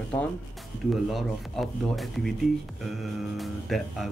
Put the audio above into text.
Marathon, do a lot of outdoor activity that I